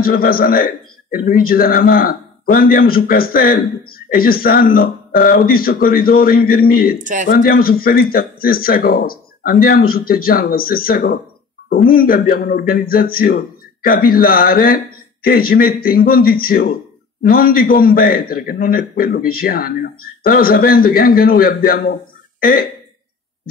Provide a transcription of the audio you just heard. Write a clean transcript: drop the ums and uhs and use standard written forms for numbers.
Angelo Fasanelli e Luigi Danamano. Poi andiamo su Castello e ci stanno autista corridore, infermieri. Certo. Poi andiamo su Felitta, la stessa cosa. Andiamo su Teggiano, la stessa cosa. Comunque abbiamo un'organizzazione capillare che ci mette in condizione non di competere, che non è quello che ci anima, però sapendo che anche noi abbiamo e